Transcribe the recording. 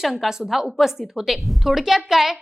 शंका सुद्धा उपस्थित होते. थोडक्यात काय?